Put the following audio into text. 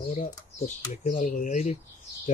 Ahora, por si le queda algo de aire,